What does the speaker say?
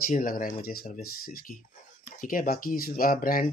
अच्छी लग रहा है मुझे सर्विस इसकी, ठीक है। बाकी इस ब्रांड।